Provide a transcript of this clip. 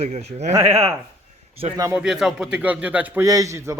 Grzesiu, nie? A jak? Szef nam obiecał po tygodniu dać pojeździć, zobaczymy.